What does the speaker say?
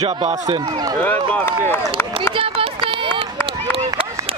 Job, Boston. Good, Boston. Good job, Boston.